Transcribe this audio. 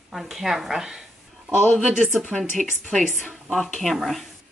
On camera. All of the discipline takes place off camera.